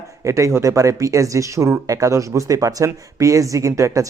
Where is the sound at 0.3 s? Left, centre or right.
Right.